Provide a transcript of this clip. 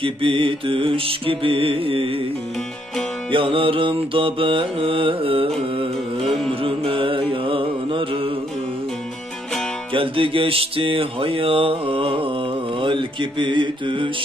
Gibi düş gibi yanarım da ben ömrüme yanarım. Geldi geçti hayal gibi düş.